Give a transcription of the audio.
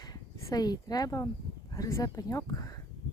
Все їй треба, гризе пеньок.